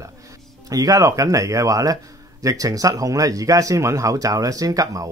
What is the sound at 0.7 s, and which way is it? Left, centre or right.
Speech, right.